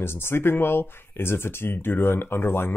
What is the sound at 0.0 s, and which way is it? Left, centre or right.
Speech, left.